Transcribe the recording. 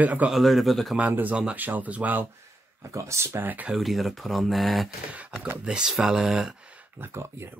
I've got a load of other commanders on that shelf as well. I've got a spare Cody that I put on there. I've got this fella, and I've got, you know,